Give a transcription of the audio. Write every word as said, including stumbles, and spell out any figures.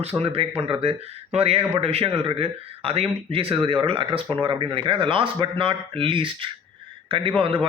வந்து பிரேக் பண்ணுறது, இந்த மாதிரி ஏகப்பட்ட விஷயங்கள் இருக்குது. அதையும் விஜய் சேதுபதி அவர்கள் அட்ரஸ் பண்ணுவார் அப்படின்னு நினைக்கிறேன். அந்த last but not least, கண்டிப்பாக வந்து.